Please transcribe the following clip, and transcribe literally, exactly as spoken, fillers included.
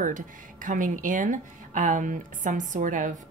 Coming in, um, some sort of